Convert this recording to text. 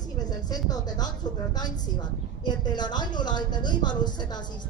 Esimesel setode tantsupeol tantsivad. Nii et teil on ainulaadne võimalus seda siis.